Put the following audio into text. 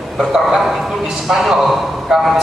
Berternak itu di Spanyol, karena di